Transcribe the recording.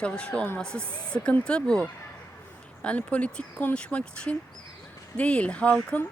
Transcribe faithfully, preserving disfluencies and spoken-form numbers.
Çalışıyor olması sıkıntı bu. Yani politik konuşmak için değil, halkın.